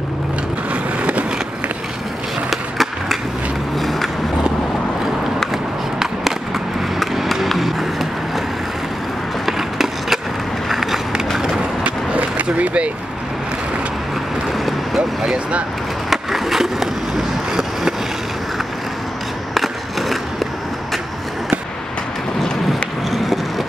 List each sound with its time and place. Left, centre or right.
2.5 s skateboard: centre
3.7 s a sound: centre
5.5 s skateboard: centre
7.4 s music: centre
9.5 s skateboard: centre
10.7 s run: centre
11.3 s skateboard: centre
11.8 s skateboard: right
15.0 s vehicle: right
16.1 s skateboard: centre
19.5 s skateboard: centre
23.0 s a sound: centre